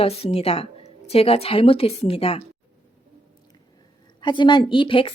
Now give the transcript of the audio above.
였습니다. 제가 잘못했습니다. 하지만 이